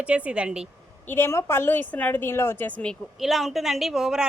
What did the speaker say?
వచ్చేసి ఇదండి. ఇదేమో పళ్ళు ఇస్తున్నాడు దీనిలో వచ్చేసి మీకు ఇలా ఉంటుందండి. ఓవరాల్.